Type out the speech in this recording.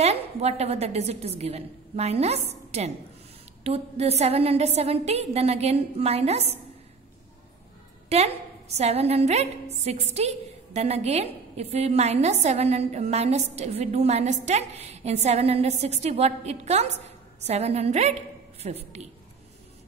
10, whatever the digit is given, minus 10. To the 770, then again minus 10, 760. Then again if we minus 700, minus, if we do minus 10 in 760, what it comes? 750.